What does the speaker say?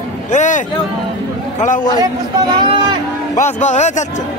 ए खड़ा हुआ है। बस बस ए।